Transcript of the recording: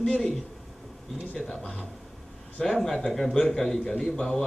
Sendiri. Ini saya tak faham. Saya mengatakan berkali-kali bahawa.